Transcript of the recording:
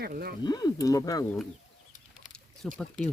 มันบ่แพง ซุปผักติ้ว